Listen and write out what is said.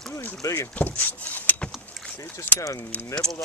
Ooh, he's a big one. See, he just kind of nibbled.